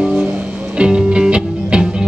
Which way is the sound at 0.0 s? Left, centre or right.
Centre.